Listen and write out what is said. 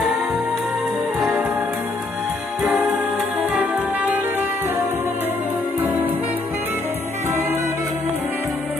(no speech)